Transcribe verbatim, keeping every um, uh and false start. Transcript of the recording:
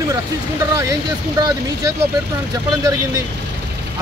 రక్షించుకుంటారా, ఏం చేసుకుంటారా, అది మీ చేతిలో పెడుతున్నానని చెప్పడం జరిగింది.